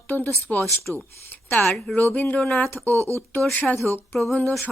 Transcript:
অত্যন্ত স্পষ্ট। তার রবীন্দ্রনাথ ও উত্তর সাধক প্রবন্ধ।